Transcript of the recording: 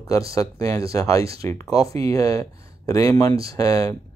कर सकते हैं, जैसे high street coffee है, रेमंड्स है।